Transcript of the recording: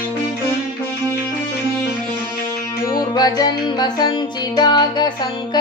पूर्वजन्म सञ्चिदाग.